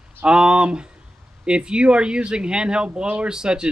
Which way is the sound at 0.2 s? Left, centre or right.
Centre.